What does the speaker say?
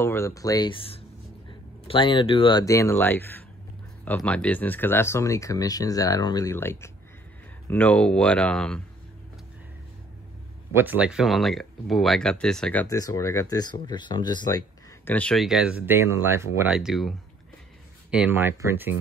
Over the place, planning to do a day in the life of my business because I have so many commissions that I don't really like know what to like film. I'm like, boo, I got this order, I got this order. So I'm just like gonna show you guys a day in the life of what I do in my printing.